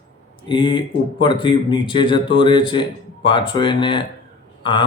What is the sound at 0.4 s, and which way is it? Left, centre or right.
Speech, centre.